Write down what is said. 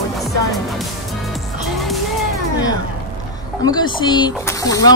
Sonic. Oh yeah. Yeah. I'm gonna go see what